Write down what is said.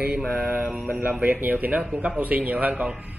Khi mà mình làm việc nhiều thì nó cung cấp oxy nhiều hơn, còn.